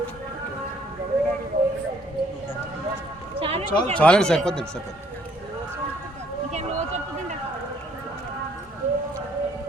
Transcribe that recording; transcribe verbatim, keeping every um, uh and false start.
చాలండి, సరిపోద్దండి, సరిపోద్ది. ఇంకా లోతు వస్తుందండి.